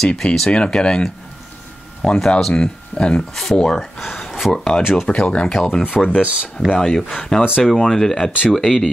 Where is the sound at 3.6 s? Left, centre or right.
Centre.